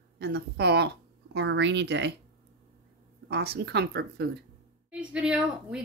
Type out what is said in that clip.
In the fall or a rainy day. Awesome comfort food. In today's video, we